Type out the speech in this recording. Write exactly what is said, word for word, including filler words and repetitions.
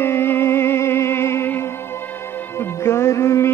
गर्मी।